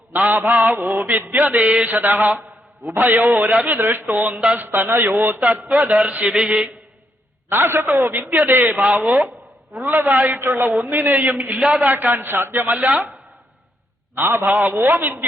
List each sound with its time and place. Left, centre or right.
0.1 s mantra: right
3.5 s speech: right
3.8 s mantra: right
5.4 s speech: right
5.6 s mantra: centre
6.1 s mantra: right
7.5 s mantra: right
9.8 s mantra: right
11.6 s mantra: centre
11.9 s mantra: right
12.7 s speech: centre
14.2 s mantra: right
14.4 s mantra: right